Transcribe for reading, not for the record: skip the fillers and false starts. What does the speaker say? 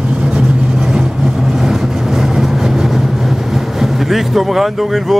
Die Lichtumrandungen wurden